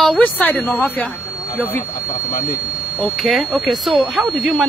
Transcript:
Which side in Ohafia? Okay. So how did you manage?